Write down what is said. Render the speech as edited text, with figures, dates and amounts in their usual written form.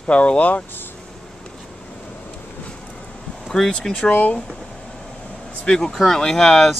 Power locks, cruise control. This vehicle currently has